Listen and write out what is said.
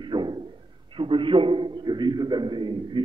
Suppletion skal vise dem det i en.